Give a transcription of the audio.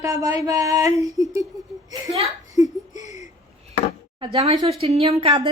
Bye bye. আর জামাই ষষ্ঠীর নিয়ম কাদের?